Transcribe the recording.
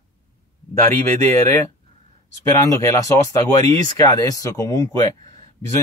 Da rivedere, sperando che la sosta guarisca. Adesso comunque bisogna.